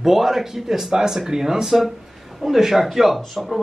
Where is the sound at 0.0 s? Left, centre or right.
Centre.